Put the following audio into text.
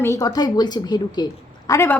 এই কথাই বলছে ভেরুকে। আরে বাবা।